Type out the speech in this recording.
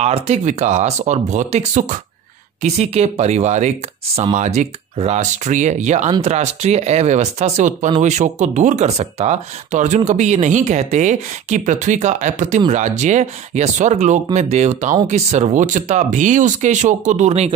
आर्थिक विकास और भौतिक सुख किसी के पारिवारिक, सामाजिक, राष्ट्रीय या अंतर्राष्ट्रीय अव्यवस्था से उत्पन्न हुए शोक को दूर कर सकता, तो अर्जुन कभी ये नहीं कहते कि पृथ्वी का अप्रतिम राज्य या स्वर्गलोक में देवताओं की सर्वोच्चता भी उसके शोक को दूर नहीं कर।